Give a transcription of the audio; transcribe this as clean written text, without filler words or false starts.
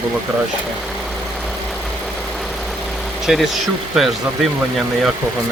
Було краще. Через щуп теж задимлення ніякого.